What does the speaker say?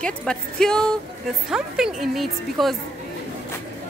But still there's something in it because.